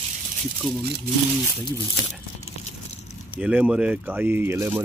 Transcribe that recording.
ಕಿತ್ಕೊಂಬಂದು ನೀಟಾಗಿ ಬೆಳೀತಾರೆ. ಎಲೆ ಮರೆ ಕಾಯಿ, ಎಲೆ ಮರೆ.